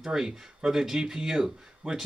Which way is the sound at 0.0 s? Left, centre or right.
Centre.